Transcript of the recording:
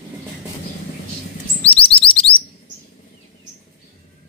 (no speech)